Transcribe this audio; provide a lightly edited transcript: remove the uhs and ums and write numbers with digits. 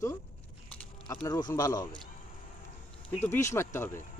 তো আপনার রসুন ভালো হবে, কিন্তু বিষ মারতে হবে।